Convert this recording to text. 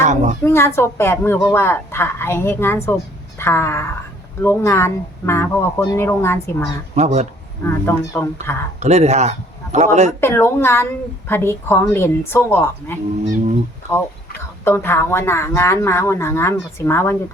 ค้างบ่ มีงานศพ8 มื้อเพราะว่าถ้าไอ้เฮ็ดงานศพถ้าโรงงานมาเพราะว่าคนในโรงงานสิมา มาเบิด ต้องถ่า ก็เลยได้ท่า เพราะ เราก็เลย ว่ามันเป็นโรงงานผลิตของเล่นส่งออกไหม อืม เขาต้องถาหัวหน้างานมาหัวหน้างานสิมาวันหยุด